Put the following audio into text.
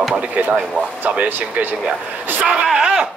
你给答应我，10个先加先来，3个。